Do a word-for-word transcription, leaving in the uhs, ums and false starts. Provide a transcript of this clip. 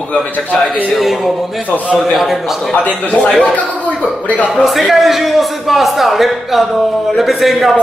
僕がめちゃくちゃ相手して英語のね。そう、それでアテンドしてアテンドして最後。もう一カ国語行こうよ。俺がもう世界中のスーパースター、レあのレペゼンがも。